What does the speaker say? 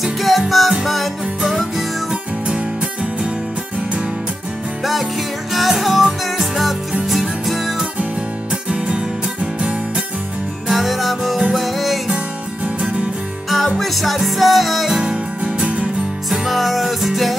To get my mind off of you. Back here at home, there's nothing to do. Now that I'm away, I wish I'd say tomorrow's the day.